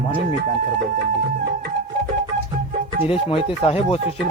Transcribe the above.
म्हणून मी पॅन्थरबद्दल लिहितोय. निलेश मोहिते साहेब व सुशील.